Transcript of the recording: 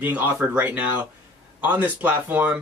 Being offered right now on this platform.